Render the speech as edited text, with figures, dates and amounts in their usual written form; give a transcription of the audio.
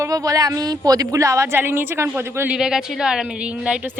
করবো বলে আমি প্রদীপগুলো আবার জ্বালিয়ে নিয়েছি, কারণ প্রদীপগুলো লিভে গেছিলো। আর আমি রিং লাইটও।